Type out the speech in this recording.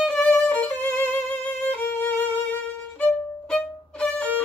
(no speech)